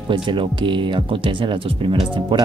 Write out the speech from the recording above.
Pues de lo que acontece en las dos primeras temporadas.